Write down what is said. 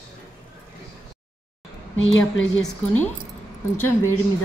నెయ్యి అప్లై చేసుకొని కొంచెం వేడి మీద.